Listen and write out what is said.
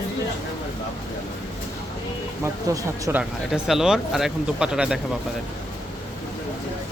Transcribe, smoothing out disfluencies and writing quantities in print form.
মাত্র 700 টাকা। এটা সালোয়ার। আর এখন দোপাট্টাটা দেখাবো আপনাদের।